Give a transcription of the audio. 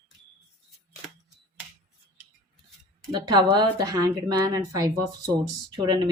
The Tower, the Hanged Man and Five of Swords. చూడండి.